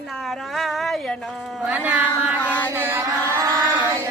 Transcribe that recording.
Narayan.